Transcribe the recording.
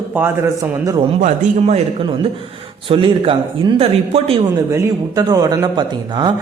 பாதரசம் வந்து ரொம்ப அதிகமாக இருக்குன்னு வந்து சொல்லியிருக்காங்க. இந்த ரிப்போர்ட் இவங்க வெளியே விட்டத உடனே பார்த்தீங்கன்னா